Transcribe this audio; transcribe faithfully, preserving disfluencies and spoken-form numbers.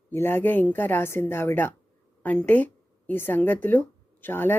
ఇలాగే ఇంకా రాసిందావిడ. అంటే ఈ సంగతులు చాలా.